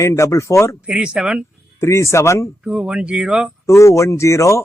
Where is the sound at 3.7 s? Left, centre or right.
Left.